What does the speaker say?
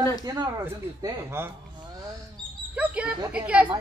Tiene la relación de usted. Ajá. Yo quiero porque quiero.